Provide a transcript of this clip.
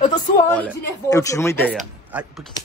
Eu tô suando de nervoso. Eu tive uma ideia. Ai, por que